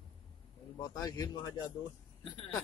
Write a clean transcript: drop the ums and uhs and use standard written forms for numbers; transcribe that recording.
Vamos botar gelo no radiador.